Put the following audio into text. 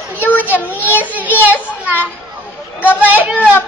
Людям неизвестно. Говорю.